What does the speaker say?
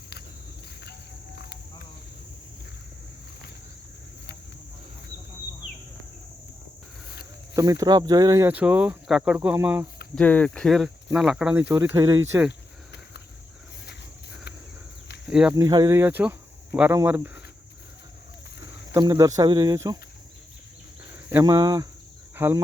તો મિત્રો, આપ જોઈ રહ્યા છો કાકડકુવામાં જે ખેરના લાકડાની ચોરી થઈ રહી છે એ આપ નિહાળી રહ્યા છો. વારંવાર તમને દર્શાવી રહ્યો છું. એમાં હાલમાં.